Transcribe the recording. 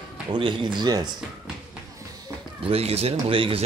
Oraya gideceğiz. Burayı gezelim, burayı gezelim.